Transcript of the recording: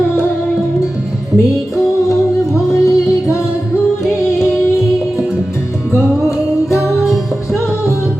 Mekong ভলগা ঘুরে গঙ্গার।